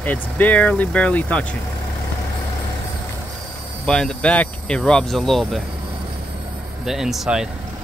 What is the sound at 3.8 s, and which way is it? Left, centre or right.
Speech, centre.